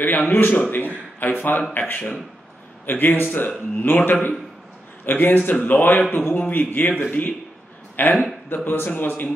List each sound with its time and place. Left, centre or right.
0.3 s a man's voice: left